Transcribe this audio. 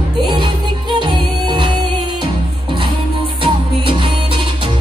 तेरी फिक्र में रहना सारी तेरी।